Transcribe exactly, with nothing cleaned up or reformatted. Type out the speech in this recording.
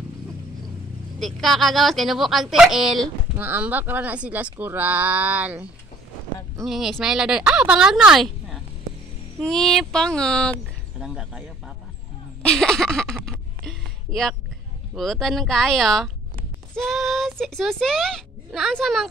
Di ka kagawas kay nubok kag tiil. Maambak ra na sila sa kural. Ngi, smile doy. Ah, pangag noy. Ngi pangag. Palangga kayo, papa. Yak. Butan ng kayo. Susi, Susi? Naan sa man?